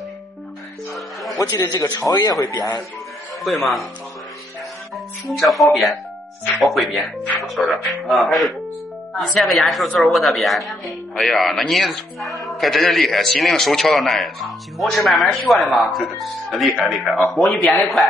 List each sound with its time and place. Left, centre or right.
1.3 s a man's voice: left
3.4 s a man's voice: centre
4.9 s a man's voice: centre